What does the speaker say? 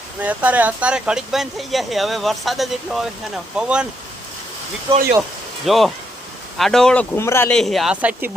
અને અત્યારે ઘડીક બંધ થઈ ગયા છે. હવે વરસાદ જ એટલો આવે છે અને પવન વિટોળિયો જો આડો ઘુમરા લે છે આ સાઈડથી.